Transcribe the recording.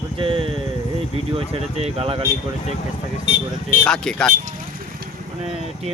বলছে এই ভিডিও ছেড়েছে, গালাগালি করেছে, খেস্তাখেস্তি করেছে। কাকে কাকে? মানে।